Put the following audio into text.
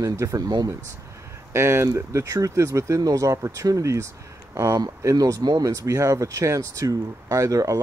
In different moments. And the truth is, within those opportunities, in those moments, we have a chance to either allow